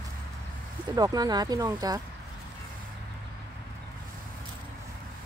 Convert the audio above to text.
แต่ดอกหนาๆ พี่น้องจ๋า